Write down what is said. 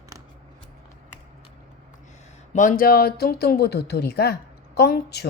먼저 뚱뚱보 도토리가 껑충.